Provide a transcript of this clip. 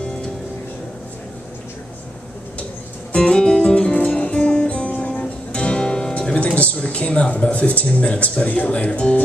Everything just sort of came out about 15 minutes, about a year later.